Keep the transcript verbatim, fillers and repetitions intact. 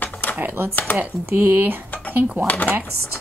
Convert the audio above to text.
All right, let's get the pink one next.